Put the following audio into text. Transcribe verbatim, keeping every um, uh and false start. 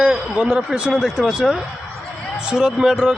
বন্ধুরা, পেছনে দেখতে পাচ্ছ সুরত মেট্রো।